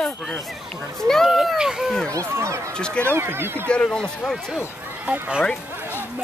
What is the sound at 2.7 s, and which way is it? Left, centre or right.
Speech, centre.